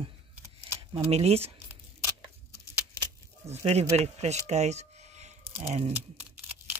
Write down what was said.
My mielies. It's very, very fresh, guys, and